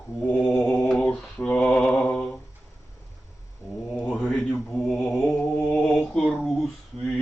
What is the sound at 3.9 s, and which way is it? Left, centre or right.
Mantra, centre.